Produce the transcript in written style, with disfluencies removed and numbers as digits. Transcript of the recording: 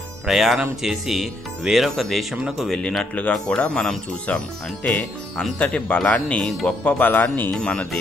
ప్రయాణం చేసి వేరొక దేశమునకు వెళ్ళినట్లుగా కూడా మనం చూసాం. అంటే అంతటి బలాన్ని, గొప్ప బలాన్ని మన